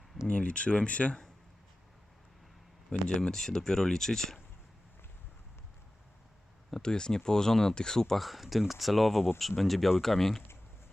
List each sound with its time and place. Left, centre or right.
0.3 s speech: left
3.2 s speech: centre
6.7 s speech: centre